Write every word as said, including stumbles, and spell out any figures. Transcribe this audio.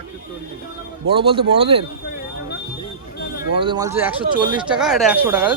বড় বলতে বড়দের, বড়দের মালচা একশো চল্লিশ টাকা, এটা একশো টাকা।